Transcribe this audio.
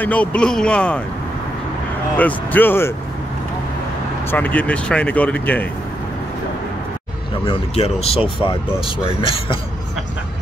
No blue line. Let's do it. Trying to get in this train to go to the game. Got me on the ghetto SoFi bus right now.